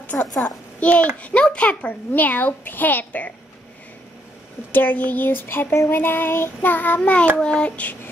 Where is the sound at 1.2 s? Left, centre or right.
Centre.